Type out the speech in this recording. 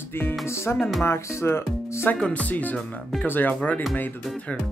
The Sam & Max second season, because I have already made the third.